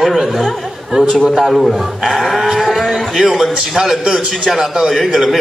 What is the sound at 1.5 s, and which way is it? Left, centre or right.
A woman's voice, centre.